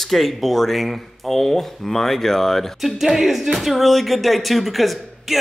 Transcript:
Skateboarding. Oh my God. Today is just a really good day too because